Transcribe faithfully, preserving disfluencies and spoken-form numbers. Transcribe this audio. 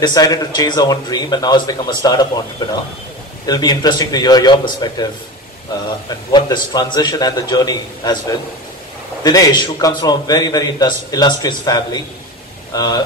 Decided to chase her own dream and now has become a startup entrepreneur. It'll be interesting to hear your perspective uh, and what this transition and the journey has been. Dinesh, who comes from a very, very illustrious family, uh,